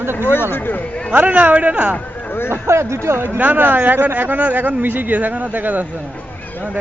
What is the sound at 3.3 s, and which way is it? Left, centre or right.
Speech, right.